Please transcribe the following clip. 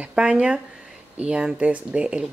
España y antes del